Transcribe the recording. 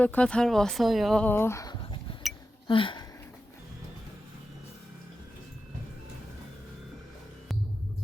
케이블카 타러 왔어요.